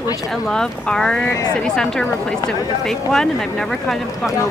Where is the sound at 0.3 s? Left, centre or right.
Centre.